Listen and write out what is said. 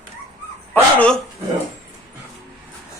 Al onu.